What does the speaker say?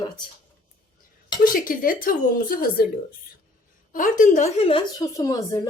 Bu şekilde tavuğumuzu hazırlıyoruz. Ardından hemen sosumu hazırla.